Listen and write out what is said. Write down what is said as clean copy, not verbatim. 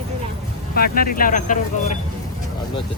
Partner ಇಲ್ಲ, ಅವ್ರ ಅಕ್ಕರವ್ರಿಗೆ ಅವ್ರೆ.